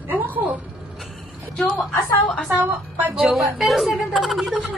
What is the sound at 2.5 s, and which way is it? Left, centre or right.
Speech, right.